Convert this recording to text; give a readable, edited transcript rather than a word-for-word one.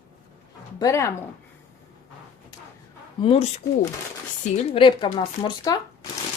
Беремо морську сіль, рибка в нас морська.